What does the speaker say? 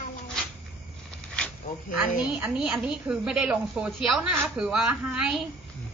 โอเค อันนี้คือไม่ได้ลงโซเชียลนะคือว่าให้